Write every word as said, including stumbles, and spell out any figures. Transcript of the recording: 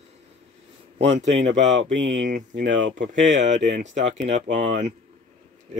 One thing about being, you know, prepared and stocking up on